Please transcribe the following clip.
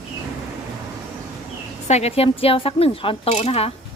ใส่กระเทียมเจียวสัก1ช้อนโต๊ะนะคะ